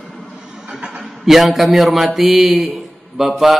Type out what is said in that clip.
Yang kami hormati Bapak